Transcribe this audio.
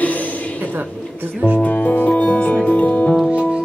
Это, ты знаешь, что?